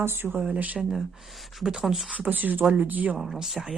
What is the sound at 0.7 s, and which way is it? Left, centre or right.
Speech, centre.